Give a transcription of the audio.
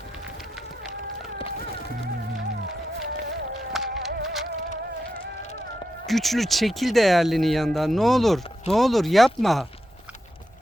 Güçlü çekil değerlinin yanından. Ne olur, ne olur yapma.